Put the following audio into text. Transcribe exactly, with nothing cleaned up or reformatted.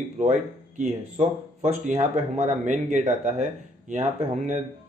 Provide की है। So first यहाँ पे हमारा मेन गेट आता है। यहाँ पे हमने।